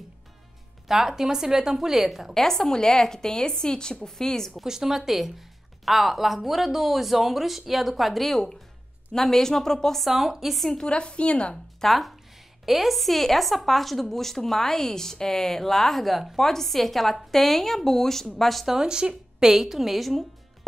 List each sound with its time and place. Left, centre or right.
0.8 s a woman's voice: centre
2.3 s a woman's voice: centre
4.6 s a woman's voice: centre
10.0 s a woman's voice: centre
10.8 s a woman's voice: left
11.8 s a woman's voice: centre
16.3 s a woman's voice: centre
18.7 s speech: centre
19.5 s a woman's voice: centre